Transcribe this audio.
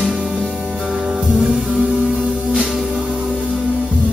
(no speech)